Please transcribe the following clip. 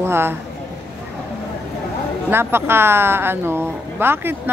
Napaka ano, bakit?